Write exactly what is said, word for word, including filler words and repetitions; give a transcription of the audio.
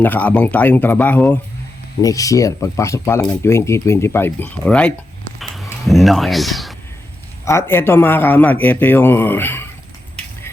Nakaabang tayong trabaho next year, pagpasok pa lang ng twenty twenty-five. Alright? Nice. At eto mga kamag, ito yung